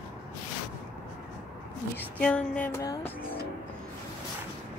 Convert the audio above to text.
You still in there, Mouse?